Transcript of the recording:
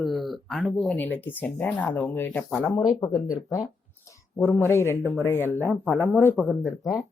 அனுபவ நிலைக்கு சென்றேன். நான் அதை உங்ககிட்ட பல முறை பகிர்ந்திருப்பேன். ஒரு முறை ரெண்டு முறை அல்ல, பல முறை பகிர்ந்திருப்பேன்.